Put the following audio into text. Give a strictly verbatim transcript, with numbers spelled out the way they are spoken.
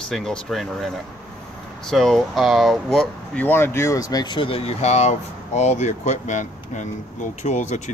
Single strainer in it. So uh, what you want to do is make sure that you have all the equipment and little tools that you